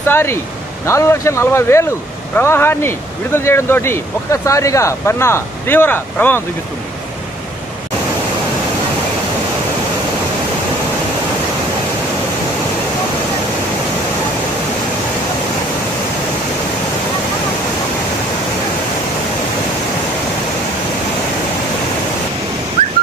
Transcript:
సారి 4,40,000 ప్రవాహాన్ని విడుదల చేయడంతో ఒక్కసారిగా పెన్నా తీవ్ర ప్రభావం చూపిస్తుంది.